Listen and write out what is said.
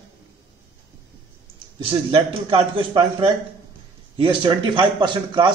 This is lateral corticospinal tract. Here 75% cross.